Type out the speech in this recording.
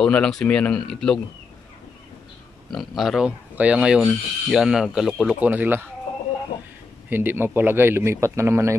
Una lang si Mia ng itlog ng araw. Kaya ngayon, yan na, nagkaloko-loko na sila. Hindi mapalagay, lumipat na naman ng